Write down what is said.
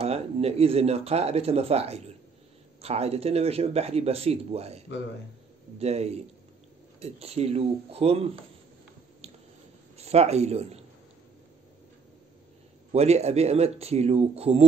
إذ نقا أبيت مفاعل. قاعدة نبشم بحري بسيط بواية. داي تلوكم فعل. ولي أبي أمد تلوكم.